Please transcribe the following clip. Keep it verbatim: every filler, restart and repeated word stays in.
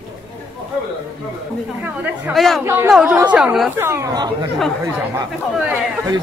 看我在抢。哎呀，闹钟响了。那就他就响嘛。对。他就。